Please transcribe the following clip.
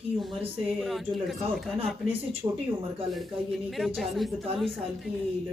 की उम्र से जो लड़का कुरान की कसम होता है ना, अपने से छोटी उम्र का लड़का, ये नहीं कि मेरा पैसा 40-42 साल की।